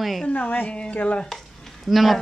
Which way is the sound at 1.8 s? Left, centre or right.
Centre.